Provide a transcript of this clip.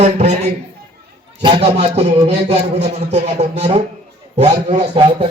Training శాఖ మంత్రులు వివేక్ గారు కూడా మనతో పాటు ఉన్నారు. వారికి కూడా స్వాగతం.